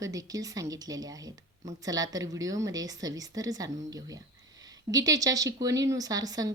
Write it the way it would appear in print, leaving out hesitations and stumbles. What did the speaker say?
देखील सांगितलेले आहेत. मग चला तर व्हिडिओमध्ये सविस्तर जाणून घेऊया. गीतेच्या शिकवणीनुसार.